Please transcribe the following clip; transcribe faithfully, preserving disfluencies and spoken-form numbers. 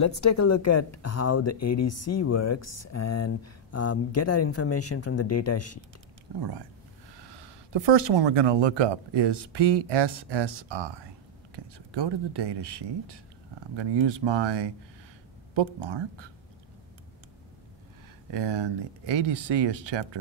Let's take a look at how the A D C works and um, get our information from the data sheet. All right. The first one we're going to look up is P S S I. Okay, so go to the data sheet. I'm going to use my bookmark, and the A D C is chapter